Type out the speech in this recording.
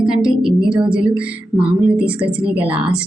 ఎందుకంటే ఇన్ని రోజులు మామూలుగా తీసుకొచ్చిన ఇక లాస్ట్.